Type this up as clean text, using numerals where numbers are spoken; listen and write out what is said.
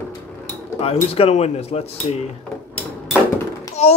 Alright, who's gonna win this? Let's see.